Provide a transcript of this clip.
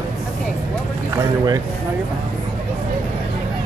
Okay, what were Mind your way. No, you're fine.